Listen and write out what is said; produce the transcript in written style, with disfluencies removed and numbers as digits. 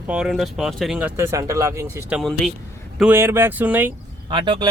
Power Windows, power steering వస్తే, central locking system ఉంది. Two air bags ఉన్నాయి. Auto.